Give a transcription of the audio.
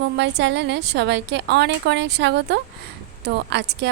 মুম্বাই চ্যানেলে সবাইকে অনেক অনেক স্বাগত। তো আজকে